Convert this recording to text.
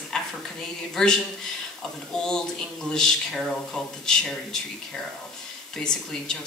Afro-Canadian version of an old English carol called the Cherry Tree Carol. Basically, Joe